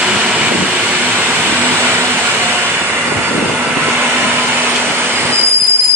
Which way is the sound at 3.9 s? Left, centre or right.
Right.